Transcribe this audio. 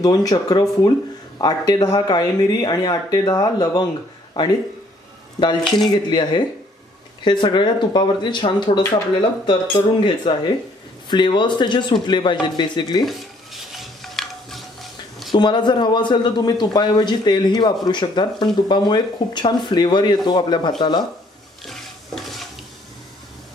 2 चक्रफूल, 8 ते 10 काळी मिरी आणि 8 ते 10 लवंग आणि दालचिनी घेतली आहे. हे सगळ्या तुपावरती छान थोडंसं आपल्याला तरतरून घ्यायचं आहे. फ्लेवर्स त्याचे सुटले पाहिजेत बेसिकली. तुम्हाला जर हवं असेल तर तुम्ही तुपाऐवजी तेलही वापरू शकता, पण तुपामुळे खूप छान फ्लेवर येतो आपल्या भाताला.